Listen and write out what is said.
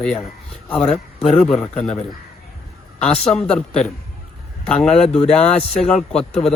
പറയാണ്, അവർ പെറുപിറുക്കുന്നവരും അസംതൃപ്തരും തങ്ങളുടെ ദുരാശകൾക്കൊത്തവിധം.